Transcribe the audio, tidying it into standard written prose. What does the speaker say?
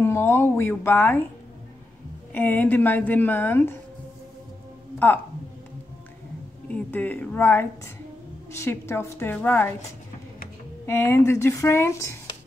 More will buy and my demand up in the right, shift of the right, and the different.